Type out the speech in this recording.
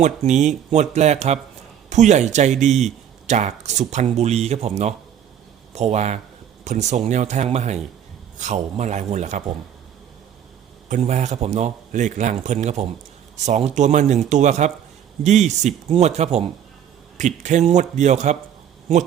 วดนี้งวดแรกครับ ผู้ใหญ่ใจดีจากสุพรรณบุรีครับผมเนาะ เพราะว่าเพิ่นส่งแนวทางมาให้ เข้ามาหลายงวดแล้วครับผม เพิ่นว่าครับผมเนาะเลขล่างเพิ่นครับผมสองตัวมาหนึ่งตัวครับ20งวดครับผม ผิดแค่งวดเดียวครับ งวด